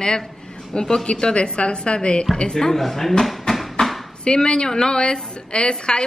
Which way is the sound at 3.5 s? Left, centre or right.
Centre.